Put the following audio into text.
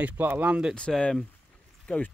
Nice plot of land. It goes